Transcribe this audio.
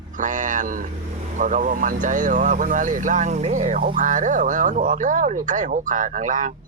แม่นข้อยก็บ่มั่นใจแต่ว่าเพิ่นว่าเลขล่างนี่65เด้อมันออกแล้วเลขไทย65ข้างล่าง